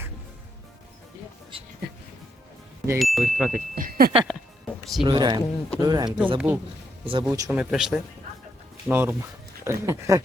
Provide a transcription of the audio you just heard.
Я їх втратить. Провіряємо. Провіряємо. Ти забув? Забув, чому ми прийшли? Норм.